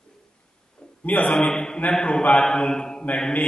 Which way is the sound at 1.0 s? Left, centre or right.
Left.